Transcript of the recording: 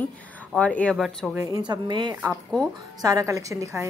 और ईयरबड्स हो गए, इन सब में आपको सारा कलेक्शन दिखाया।